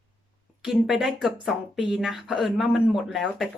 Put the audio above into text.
กินไปได้เกือบ2 ปีนะเผอิญว่ามันหมดแล้วแต่